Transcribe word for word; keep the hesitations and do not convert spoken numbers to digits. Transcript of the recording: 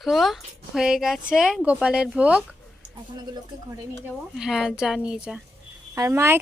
হয়ে গেছে গোপালের ভোগ। এখন এগুলোকে ঘরে নিয়ে যাবো। হ্যাঁ, যা নিয়ে যা। আর মা।